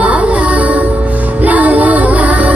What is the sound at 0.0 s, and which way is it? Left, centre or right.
Music, right.